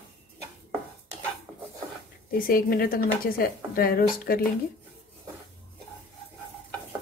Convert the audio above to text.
तो इसे 1 मिनट तक हम अच्छे से ड्राई रोस्ट कर लेंगे।